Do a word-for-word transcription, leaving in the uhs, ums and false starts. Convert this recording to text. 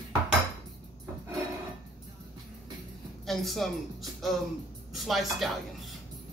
And some um, sliced scallions.